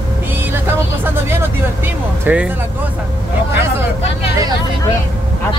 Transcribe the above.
Y la estamos pasando bien, nos divertimos. Sí. Esa es la cosa. Y por eso llega así.